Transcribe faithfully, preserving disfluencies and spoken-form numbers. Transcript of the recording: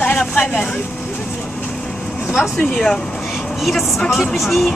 Einer frei werden. Was machst du hier? I, das ist voll klebrig. I.